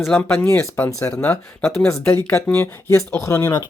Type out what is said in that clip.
Lampa nie jest pancerna, natomiast delikatnie jest ochroniona.